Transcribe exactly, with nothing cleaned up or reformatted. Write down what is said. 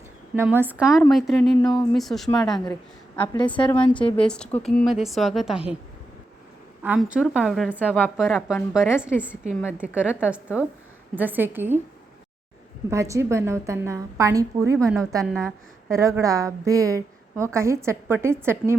नमस्कार मैत्रिणींनो, मी सुषमा डांगरे, आपले सर्वांचे बेस्ट कुकिंगमध्ये स्वागत आहे. आमचूर पावडरचा वापर आपण बऱ्याच रेसिपीमध्ये करत असतो, जसे की भाजी बनवताना, पाणीपुरी बनवताना, रगडा, भेळ व काही चटपटीत चटणी.